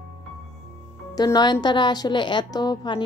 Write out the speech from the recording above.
তো নয়নতারা আসলে এত ফানি।